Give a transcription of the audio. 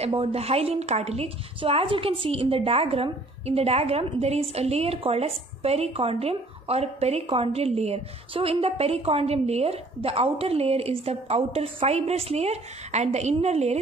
About the hyaline cartilage. So as you can see in the diagram there is a layer called as perichondrium or perichondrial layer. So in the perichondrium layer, the outer layer is the outer fibrous layer and the inner layer